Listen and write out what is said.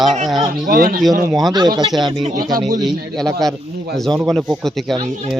আমি ইউএনও মহোদয়ের কাছে আমি এখানে এই এলাকার জনগণের পক্ষ থেকে আমি।